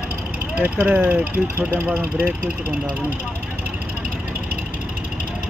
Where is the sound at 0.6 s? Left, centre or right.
Right.